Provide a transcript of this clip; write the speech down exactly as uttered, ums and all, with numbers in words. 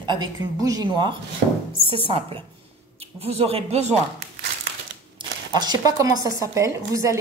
Avec une bougie noire, c'est simple. Vous aurez besoin, alors je sais pas comment ça s'appelle, vous allez